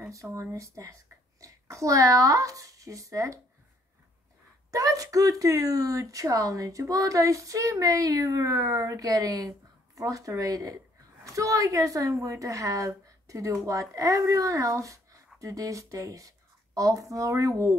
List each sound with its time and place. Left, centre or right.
0.0 s speech: right
4.6 s a woman's voice: right